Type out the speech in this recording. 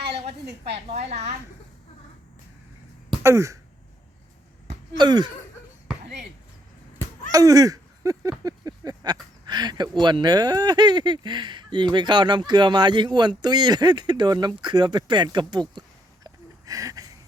รางวัลที่หนึ่ง800 ล้าน เออ เออ อันนี้ เออ อ้วนเอ้ย ยิ่งไปเข้าน้ำเกลือมายิ่งอ้วนตุ้ยเลยที่โดนน้ำเกลือไปแปดกระปุก